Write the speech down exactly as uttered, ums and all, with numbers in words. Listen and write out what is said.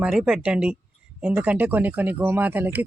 మరీ పెట్టండి. ఎందుకంటే కొన్ని కొన్ని గోమాతలకి.